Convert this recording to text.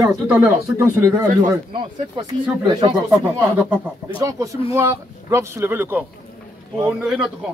Tout à l'heure, ceux qui ont soulevé à l'urée. Non, cette fois-ci, S'il vous plaît, papa, papa, pardon, papa, papa. Les gens en costume noir doivent soulever le corps pour honorer notre grand.